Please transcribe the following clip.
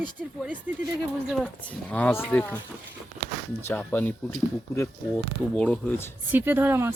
বৃষ্টির পরিস্থিতি দেখে বুঝতে পারছি। মাছ দেখুন, জাপানি পুঁটি পুকুরে কত বড় হয়েছে। ছিপে ধরা মাছ।